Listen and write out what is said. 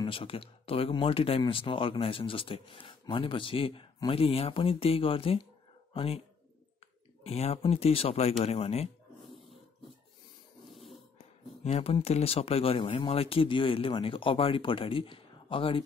हुन सक्यो तपाईँको मल्टिडाइमेन्सनल अर्गनाइजेसन जस्तै। भनेपछि मैले यहाँ पनि त्यही गरिदिएँ अनि यहाँ पनि त्यही सप्लाई गरेँ भने, यहाँ पनि त्यसले सप्लाई गरेँ भने मलाई के दियो यसले भनेको अगाडि पछाडि अगाडि।